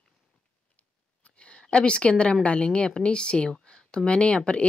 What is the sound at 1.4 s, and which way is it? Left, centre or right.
Speech, left.